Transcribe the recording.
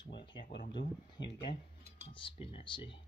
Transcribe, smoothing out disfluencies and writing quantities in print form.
Work out what I'm doing. Here we go. Let's spin that, see.